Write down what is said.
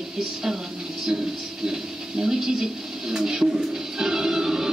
This star nonsense. Yes. No, it is. I'm sure of it.